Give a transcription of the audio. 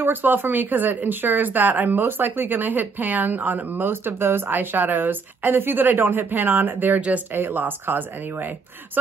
It works well for me because it ensures that I'm most likely gonna hit pan on most of those eyeshadows, and the few that I don't hit pan on, they're just a lost cause anyway. So